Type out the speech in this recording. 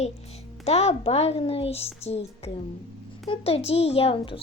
Та барної стійки. Ну, тоді я вам тут.